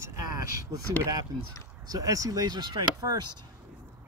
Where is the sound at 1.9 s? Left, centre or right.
Right.